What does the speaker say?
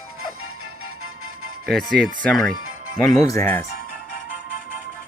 Let's see its summary. One moves it has.